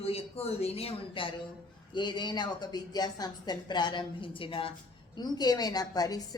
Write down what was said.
ఎక్కువ వినే ఉంటారు. ఏదైనా ఒక విద్యా సంస్థను ప్రారంభించినా, ఇంకేమైనా.